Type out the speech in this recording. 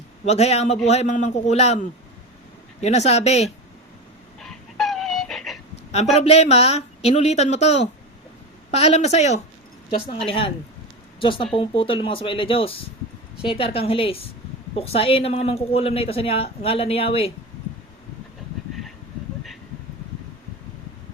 Huwag hayaang mabuhay mga mangkukulam. Yun ang sabi. Ang problema, inulitan mo to. Paalam na sa'yo. Diyos ng anihan. Diyos ng pumuputol ng mga suwaila Diyos. Siete Arcangheles. Puksain ang mga mangkukulam na ito sa ngalan ni Yahweh.